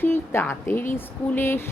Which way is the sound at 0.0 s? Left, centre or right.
Left.